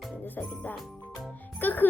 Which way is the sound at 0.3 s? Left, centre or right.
Left.